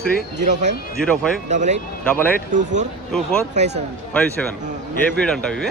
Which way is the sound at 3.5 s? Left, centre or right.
Right.